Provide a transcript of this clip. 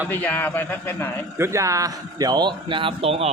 อยุธยาไปทักเส้นไหน อยุธยาเดี๋ยวนะครับ ตรงออก